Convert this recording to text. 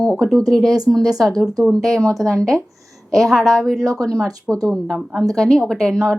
ఒక 2-3 డేస్ ముందే సదురుతూ ఉంటే ఏమవుతుందంటే ఏ హడావిడిలో కొన్ని మర్చిపోతూ ఉంటాం. అందుకని ఒక 10 ఆర్